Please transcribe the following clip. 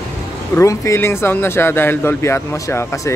Room feeling sound na siya dahil Dolby Atmos siya kasi.